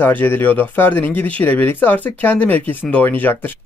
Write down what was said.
Tercih ediliyordu. Ferdi'nin gidişiyle birlikte artık kendi mevkisinde oynayacaktır.